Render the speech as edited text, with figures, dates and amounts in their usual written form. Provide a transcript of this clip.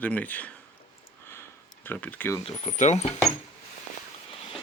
Димить. Треба підкинути в котел.